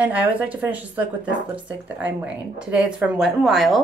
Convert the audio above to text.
And I always like to finish this look with this lipstick that I'm wearing. Today it's from Wet n Wild.